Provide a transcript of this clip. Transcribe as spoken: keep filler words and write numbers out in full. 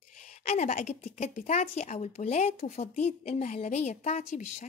أنا بقى جبت الكات بتاعتي أو البولات وفضيت المهلبيه بتاعتي بالشكل.